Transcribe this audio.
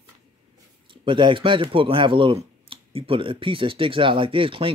But that expansion port gonna have a little, you put a piece that sticks out like this, clink.